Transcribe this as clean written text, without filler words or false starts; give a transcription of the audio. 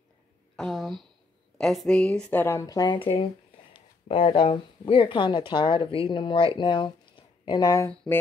as these that I'm planting. But we're kind of tired of eating them right now. And I